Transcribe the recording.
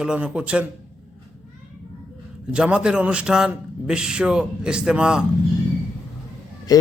করছেন। জামাতের অনুষ্ঠান বিশ্ব ইজতেমা।